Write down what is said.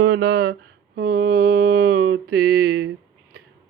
না হতে।